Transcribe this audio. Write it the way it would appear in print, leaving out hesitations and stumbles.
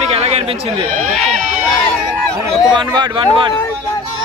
మీకు ఎలాగ అనిపించింది? ఒక one word, one word.